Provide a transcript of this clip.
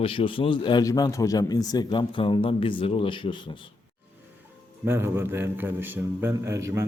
Ulaşıyorsunuz. Ercüment Hocam Instagram kanalından bizlere ulaşıyorsunuz. Merhaba değerli kardeşlerim. Ben Ercüment.